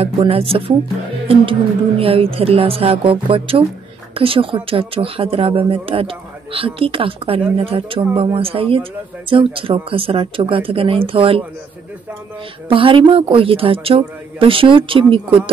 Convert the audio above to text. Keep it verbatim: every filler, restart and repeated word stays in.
ሳያጎናጽፉ እንዲሁም ዱንያዊ ተድላ ሳያጓጓቸው ከሸኾቻቸው ሀድራ በመጣድ ሐቂቃ አፍቃሪነታቸውን በማሳየት ዘውትረው ከስራቸው ጋር ተገናኝተዋል። በሀሪማ ቆይታቸው በሺዎች የሚቆጠሩ።